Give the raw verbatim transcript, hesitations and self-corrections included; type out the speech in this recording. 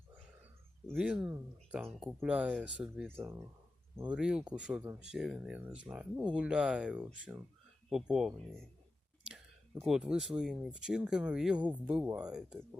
Він там купляє собі там горілку, що там ще він, я не знаю. Ну, гуляє, в общем, по повній. Так от, ви своїми вчинками його вбиваєте.